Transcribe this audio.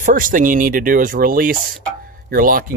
First thing you need to do is release your locking